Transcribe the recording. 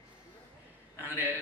ಅಂದರೆ.